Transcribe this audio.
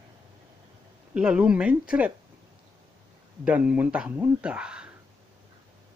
Lalu mencret dan muntah-muntah.